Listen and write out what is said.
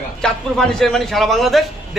Chandpur furniture মানে সারা বাংলাদেশ।